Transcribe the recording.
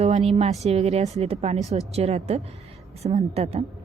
आणि मासे वगैरे असले तर पाणी स्वच्छ राहतं असं म्हणतात.